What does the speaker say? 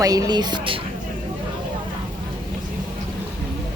May lift.